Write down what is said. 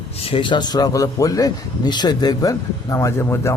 সেই সব সূরাগুলো পড়লে নিশ্চয়ই দেখবেন নামাজের মধ্যে।